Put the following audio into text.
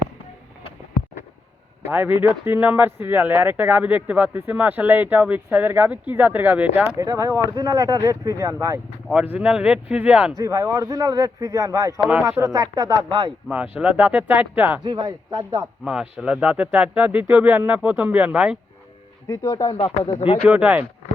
ভাই, video 3 number সিরিয়ালে আর একটা গাবি দেখতে পাচ্ছি মাশাআল্লাহ, এটাও বিগ সাইজের গাবি। কি জাতের গাবি এটা? এটা ভাই অরিজিনাল একটা রেড ফ্রিজিয়ান ভাই। Original red Friesian. জি ভাই, অরিজিনাল রেড ফ্রিজিয়ান ভাই, সবে মাত্র 4টা দাঁত ভাই। মাশাআল্লাহ, দাঁতের 4টা। জি ভাই, 4 দাঁত। মাশাআল্লাহ, দাঁতের 4টা। দ্বিতীয় বিয়ান না প্রথম বিয়ান ভাই? দ্বিতীয় টাইম বাচ্চা দিয়েছে। দ্বিতীয় টাইম।